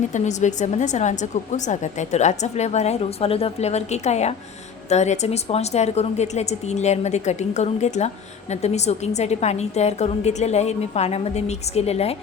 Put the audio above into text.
तन्वीज बेक्समध्ये सर्वांचं खूप खूप स्वागत आहे. तर आजचा फ्लेवर आहे रोज फालुदा फ्लेवर केक आहे हा. तर याचं मी स्पॉन्ज तयार करून घेतलं, याचे 3 लेअरमध्ये कटिंग करून घेतला. नंतर मी सोकिंगसाठी पाणी तयार करून घेतलेलं आहे, मी पाण्यामध्ये मिक्स केलेलं आहे.